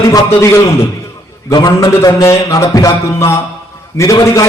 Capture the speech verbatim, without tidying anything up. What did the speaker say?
പദ്ധതികളുണ്ട്. ഗവൺമെന്റ് തന്നെ നടപ്പിലാക്കുന്ന നിരവധി.